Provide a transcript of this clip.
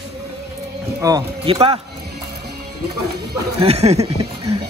Oh, sige pa.